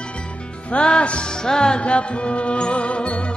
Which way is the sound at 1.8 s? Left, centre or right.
Left.